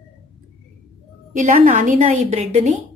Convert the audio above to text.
ఇలా నానిన ఈ బ్రెడ్ని